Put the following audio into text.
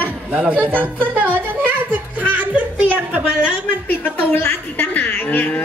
แล้วเรา คือจะเสนอจนแทบจะคลานขึ้นเตียงกลับมาแล้วมันปิดประตูลัดอีกต่างหากเนี่ย